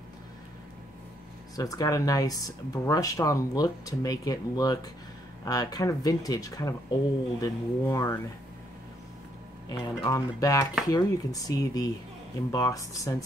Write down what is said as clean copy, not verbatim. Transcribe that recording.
So it's got a nice brushed on look to make it look kind of vintage, kind of old and worn. And on the back here, you can see the embossed Sense.